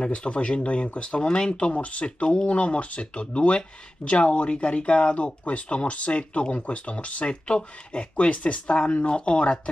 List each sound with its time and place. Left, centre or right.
0.0 s speech: left